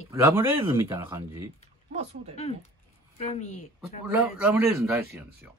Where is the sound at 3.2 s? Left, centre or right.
Centre.